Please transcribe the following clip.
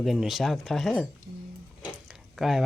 વગરનું શાક થાય. કાંઈ.